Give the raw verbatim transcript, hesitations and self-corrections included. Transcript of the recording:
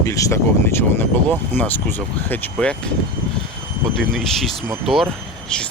Більш такого нічого не було. У нас кузов хетчбек, один і шість мотор.